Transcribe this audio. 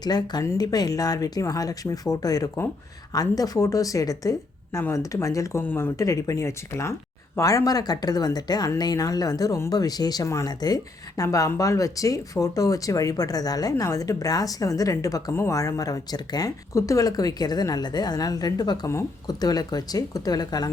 வீட்டில் கண்டிப்பாக எல்லார் வீட்லேயும் மகாலட்சுமி ஃபோட்டோ இருக்கும். அந்த ஃபோட்டோஸ் எடுத்து நம்ம வந்துட்டு மஞ்சள் குங்குமம் விட்டு ரெடி பண்ணி வச்சுக்கலாம். வாழை மரம் கட்டுறது வந்துட்டு அன்னைய நாளில் வந்து ரொம்ப விசேஷமானது. நம்ம அம்பாள் வச்சு ஃபோட்டோ வச்சு வழிபடுறதால நான் வந்துட்டு பிராஸில் வந்து ரெண்டு பக்கமும் வாழை மரம் வச்சுருக்கேன். குத்து விளக்கு வைக்கிறது நல்லது. அதனால் ரெண்டு பக்கமும் குத்து விளக்கு வச்சு குத்து விளக்கு.